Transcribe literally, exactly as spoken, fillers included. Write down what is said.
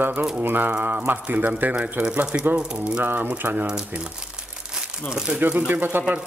Una mástil de antena hecho de plástico con una, muchos años encima. No, Entonces yo de un tiempo a esta parte.